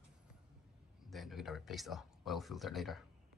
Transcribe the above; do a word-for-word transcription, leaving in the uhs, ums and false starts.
Then we're gonna replace the oil filter later.